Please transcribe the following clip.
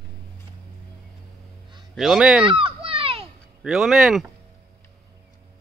Reel him in. Reel him in.